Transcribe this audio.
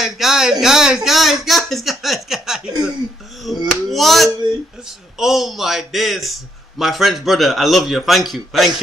Guys, guys, guys, guys, guys, guys. What? Oh my days. My French brother, I love you. Thank you. Thank you.